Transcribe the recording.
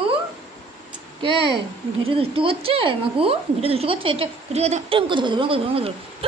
কে ঘেটে দুষ্টু করছে? মাকু ঘেটে দুষ্টু করছে? এটা এরকম করে ধরো, এরকম করে ধরো, এরকম করে ধরো।